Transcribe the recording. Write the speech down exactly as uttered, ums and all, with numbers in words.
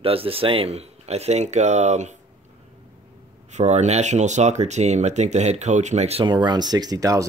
does the same. I think um, for our national soccer team, I think the head coach makes somewhere around sixty thousand.